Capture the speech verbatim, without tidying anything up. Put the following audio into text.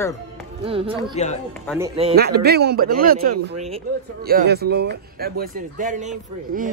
Mm-hmm. Yeah, my nickname. Not the big one, but the little turtle. Fred. Yeah. Yes, Lord. That boy said his daddy named Fred. Mm.